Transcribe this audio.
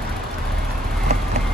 (no speech)